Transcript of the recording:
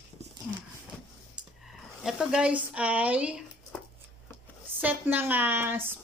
Ito guys ay set ng